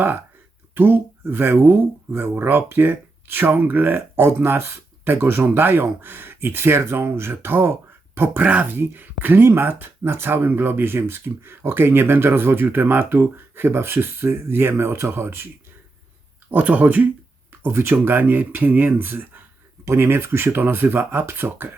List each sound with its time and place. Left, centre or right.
0.7 s speech: right
16.5 s speech: right
17.6 s speech: right
19.8 s speech: right